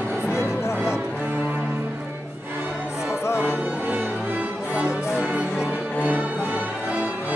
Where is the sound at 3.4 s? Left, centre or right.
Right.